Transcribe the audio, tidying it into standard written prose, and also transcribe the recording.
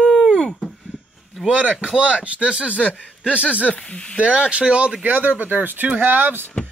What a clutch. They're actually all together, but there's two halves.